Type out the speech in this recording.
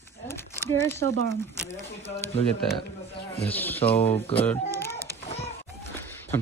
They're so bomb. Look at that. It's so good. I'm